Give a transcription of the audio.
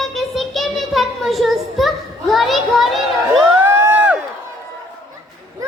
গেছে, কেমনে থাকবো সুস্থ? ঘরে ঘরে।